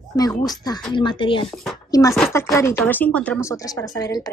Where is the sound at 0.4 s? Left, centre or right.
Centre.